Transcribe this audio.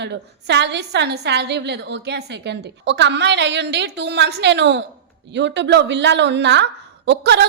Salary ఇస్తాను, salary ఇవ్వలేదు, okay secondary. ఒక అమ్మాయిని అయ్యుండి 2 మంత్స్ నేను యూట్యూబ్లో విల్లాలో ఉన్నా, ఒక్కరోజు.